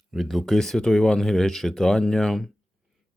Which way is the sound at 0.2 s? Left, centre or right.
Centre.